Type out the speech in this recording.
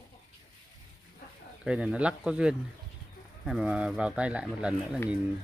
Cây này nó lắc có duyên. Hay mà vào tay lại một lần nữa là nhìn.